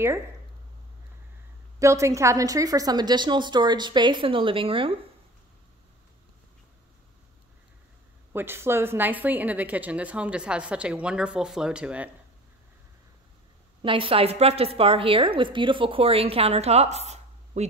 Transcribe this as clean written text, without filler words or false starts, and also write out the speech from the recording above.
Here. Built-in cabinetry for some additional storage space in the living room, which flows nicely into the kitchen. This home just has such a wonderful flow to it. Nice size breakfast bar here with beautiful Corian countertops. We